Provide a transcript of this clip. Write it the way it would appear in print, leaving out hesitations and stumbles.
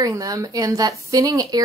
Them, and that thinning air.